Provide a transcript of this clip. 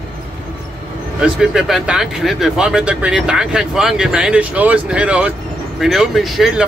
Es wird mir beim Tanken, nicht? Den Vormittag bin ich tanken gefahren, Gemeindestraßen, hey, da bin ich um den Schädel.